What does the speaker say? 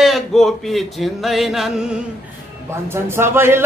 गोपी चिन्दैनन्, भन्छन् सबैलाई।